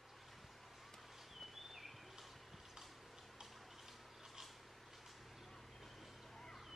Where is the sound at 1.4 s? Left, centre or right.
Centre.